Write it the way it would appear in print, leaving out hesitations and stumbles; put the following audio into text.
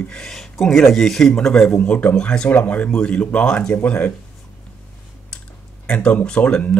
Có nghĩa là gì? Khi mà nó về vùng hỗ trợ 1265, 1270 thì lúc đó anh chị em có thể enter một số lệnh.